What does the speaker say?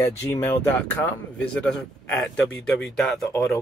@gmail.com. Visit us at www.theauto.